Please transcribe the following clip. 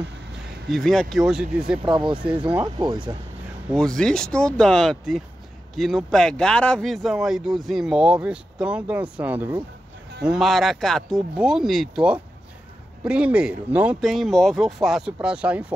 E vim aqui hoje dizer para vocês uma coisa. Os estudantes que não pegaram a visão aí dos imóveis estão dançando, viu? Um maracatu bonito, ó. Primeiro, não tem imóvel fácil para achar em